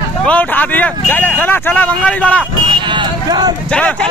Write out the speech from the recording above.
वो उठा दिए। चला चला बंगाली वाला। चल।